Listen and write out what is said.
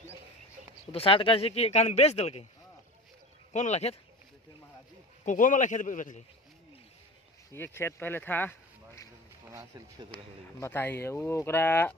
वो तो साथ कहै छै कि कान बेच देलकै। कौन वाला खेत? कोन वाला खेत बेचलै? ये खेत पहले था, बताइए। वो ओकरा।